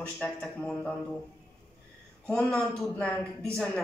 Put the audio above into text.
Most nektek mondandó. Honnan tudnánk, bizony nem.